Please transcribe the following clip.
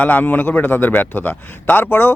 তাহলে আমি মনে করবো এটা তাদের ব্যর্থতা। তারপরেও।